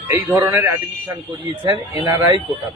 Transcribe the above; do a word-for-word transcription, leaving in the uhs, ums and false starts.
এই ধরনের অ্যাডমিশন করিয়েছেন এনআরআই কোটা।